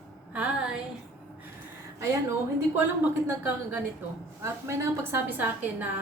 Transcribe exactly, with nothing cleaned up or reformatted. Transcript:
Hi! Ayan oh, hindi ko alam bakit nagkakaganito. At may nakapagsabi sa akin na